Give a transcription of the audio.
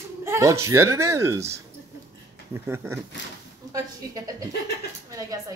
But yet it is. But yet. I mean, I guess I.